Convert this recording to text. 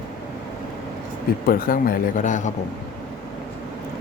ปิดเปิดเครื่องใหม่เลยก็ได้ครับผม